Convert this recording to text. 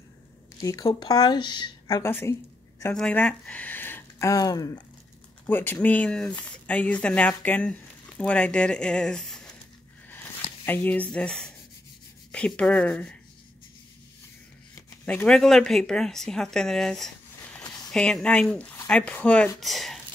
Decoupage, algo así, something like that. Which means I used a napkin. What I did is I used this paper, like regular paper. See how thin it is? Okay, and I put